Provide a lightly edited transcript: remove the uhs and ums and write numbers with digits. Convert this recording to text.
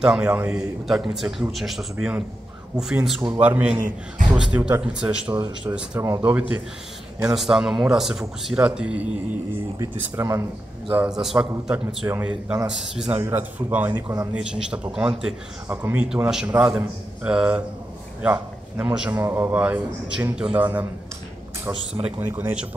Italiji, ali utakmice ključne što su bile u Finskoj, u Armeniji, to su te utakmice što je se trebalo dobiti. Jednostavno mora se fokusirati i biti spreman za svaku utakmicu, jer danas svi znaju igrati fudbal i niko nam neće ništa pokloniti. Ako mi to našim radem ne možemo učiniti, onda nam, kao što sam rekao, niko neće.